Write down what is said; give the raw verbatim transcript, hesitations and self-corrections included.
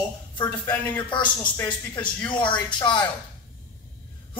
For defending your personal space because you are a child.